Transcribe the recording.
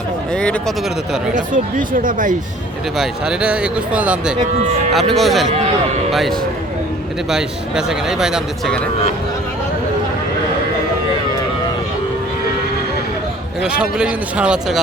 এটা কত করে ধরতে পারবেন? এটা 24, ওটা 22। এটা 22, আর এটা 21 পর্যন্ত দাম দেয়। 21। আপনি কত চান? 22। এটা 22 বেচা কিনা। এই ভাই দাম দিচ্ছে এখানে। এগুলো সবগুলোই কিন্তু ষাঁড় বাচ্চার।